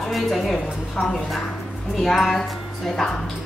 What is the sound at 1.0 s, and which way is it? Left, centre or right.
Speech, left.